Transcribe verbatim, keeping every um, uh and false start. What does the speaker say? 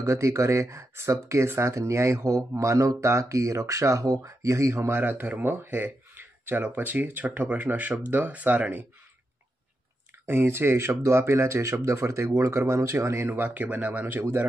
પ્રગતિ કરે, સબકે સાથ ન્યાય હો, માનવતા કી રક્ષા હો, યહી હમારા ધર્મ હૈ. ચાલો, પછી છઠ્ઠો પ્રશ્ન, શબ્દ સારણી. અહીં છે શબ્દો આપેલા છે, શબ્દ ફરતે ગોળ કરવાનું છે અને એનું વાક્ય બનાવવાનું છે. ઉદાહરણ.